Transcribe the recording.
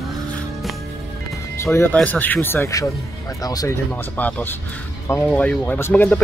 So dito tayo sa shoe section. Pakita ko sa inyo yung mga sapatos. Pang-ukay-ukay. Mas maganda pa.